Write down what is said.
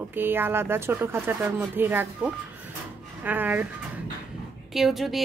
ওকে এই আলাদা ছোট খাঁচাটার মধ্যেই রাখবো। আর কেউ যদি